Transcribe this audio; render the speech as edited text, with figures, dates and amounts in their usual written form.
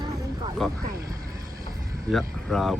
เกาะ ยะราว